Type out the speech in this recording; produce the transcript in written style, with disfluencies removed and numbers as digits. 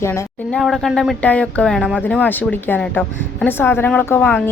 പിന്നെ അവിടെ കണ്ട മിഠായിയൊക്കെ വേണം, അതിന് വാശി പിടിക്കാൻ കേട്ടോ. അങ്ങനെ സാധനങ്ങളൊക്കെ വാങ്ങി.